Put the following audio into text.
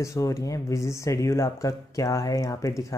Show हो रही हैं। विजिट शेड्यूल आपका क्या है यहाँ पे दिखा।